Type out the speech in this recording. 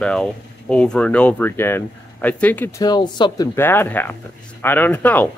Bell over and over again. I think until something bad happens. I don't know.